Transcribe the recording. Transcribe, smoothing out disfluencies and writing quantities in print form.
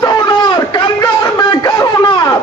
होणार, कामगार बेकार होणार.